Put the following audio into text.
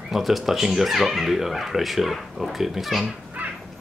Not just touching, just rub the pressure. Okay, next one.